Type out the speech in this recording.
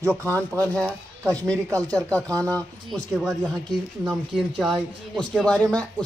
जो खान पान है, कश्मीरी कल्चर का खाना, उसके बाद यहाँ की नमकीन चाय, उसके बारे में।